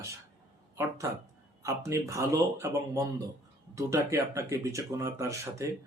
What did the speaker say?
আসা। অর্থাৎ আপনি ভালো এবং মন্দ দুটাকে আপনাকে বিচক্ষণতার সাথে।